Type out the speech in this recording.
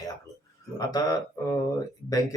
आहे आपलं. आता बँके.